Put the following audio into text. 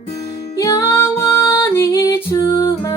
영원히 주만.